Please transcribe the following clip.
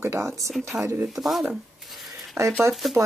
Dots and tied it at the bottom. I have left the